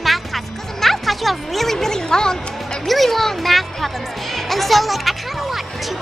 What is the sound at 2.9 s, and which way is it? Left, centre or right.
Speech, centre.